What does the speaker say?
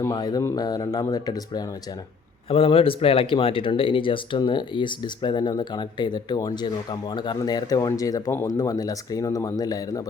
ഇതും രണ്ടാമതിട്ട ഡിസ്പ്ലേ ആണ് വെച്ചാണ്. അപ്പോൾ നമ്മൾ ഡിസ്പ്ലേ ഇളക്കി മാറ്റിയിട്ടുണ്ട്. ഇനി ജസ്റ്റ് ഒന്ന് ഈ ഡിസ്പ്ലേ തന്നെ ഒന്ന് കണക്ട് ചെയ്തിട്ട് ഓൺ ചെയ്ത് നോക്കാൻ പോവാണ്. കാരണം നേരത്തെ ഓൺ ചെയ്തപ്പം ഒന്നും വന്നില്ല, സ്ക്രീനൊന്നും വന്നില്ലായിരുന്നു. അപ്പോൾ